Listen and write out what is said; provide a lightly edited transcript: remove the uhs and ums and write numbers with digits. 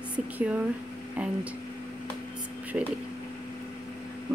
Secure and it's pretty.